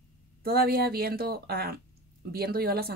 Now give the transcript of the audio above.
Todavía viendo yo a las